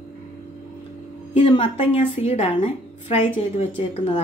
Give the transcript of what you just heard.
ഇത് മത്തങ്ങ സീഡാണ്, ഫ്രൈ ചെയ്ത് വെച്ചേക്കുന്നതാണ്.